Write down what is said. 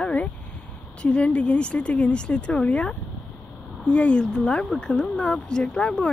Ve tüylerini de genişlete genişlete oraya yayıldılar. Bakalım ne yapacaklar. Bu